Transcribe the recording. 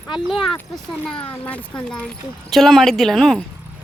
ಅಲ್ಲೇ operation ಮಾಡಿಸ್ಕೊಂಡ aunty. ಚಲೋ ಮಾಡಿದ್ದಿಲ್ಲನು?